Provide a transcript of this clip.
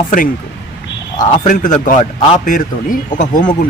Offering to the God ఆ పేరుతోని ఒక హోమగుండం.